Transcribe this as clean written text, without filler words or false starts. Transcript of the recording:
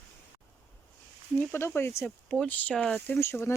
Мені подобається Польща тим, що вона